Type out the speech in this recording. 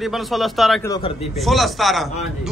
तकरीबन 16-17 किलो कर दी। 16-17। हाँ जी।